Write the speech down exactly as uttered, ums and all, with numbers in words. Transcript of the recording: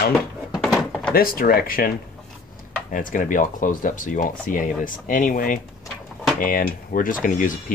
This direction, and it's gonna be all closed up so you won't see any of this anyway. And we're just gonna use a piece.